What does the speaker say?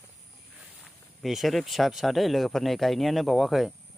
बिसोरो फिसा फिसा दै लोगोफोरनि, गायनायानो बावाखै।